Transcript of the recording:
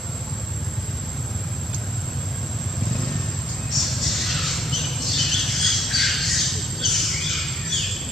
(no speech)